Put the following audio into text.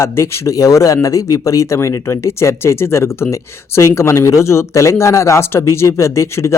అధ్యక్షుడు ఎవరు అన్నది విపరీతమైనటువంటి చర్చ అయితే జరుగుతుంది. సో ఇంకా మనం ఈరోజు తెలంగాణ రాష్ట్ర బీజేపీ అధ్యక్షుడిగా